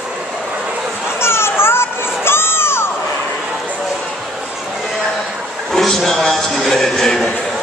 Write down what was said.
Come on, Rock, let's go! Please now ask you to head table.